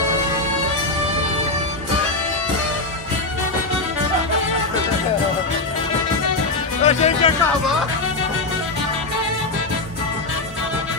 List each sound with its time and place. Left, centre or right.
6.8 s music: centre